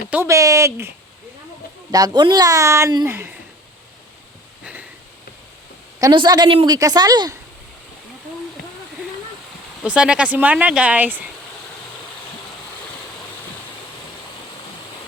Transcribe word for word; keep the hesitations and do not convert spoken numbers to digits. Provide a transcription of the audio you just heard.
Tubig. Dagunlan. Kanusa gani mo gikasal? Usa na ka semana, guys.